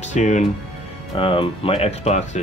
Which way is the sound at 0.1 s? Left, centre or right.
Left.